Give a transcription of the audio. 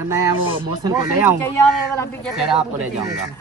मैं वो मोहसिन को ले आऊँ, फिर आपको ले जाऊंगा।